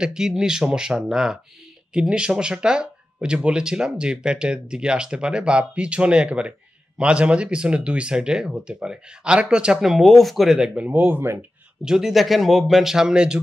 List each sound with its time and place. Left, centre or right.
0.0 s speech: centre
9.8 s speech: centre
11.1 s speech: right
11.8 s speech: centre